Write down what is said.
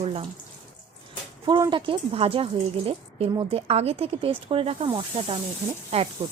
করলাম। ফোড়নটাকে ভাজা হয়ে গেলে এর মধ্যে আগে থেকে পেস্ট করে রাখা মশলাটা আমি এখানে অ্যাড করছি।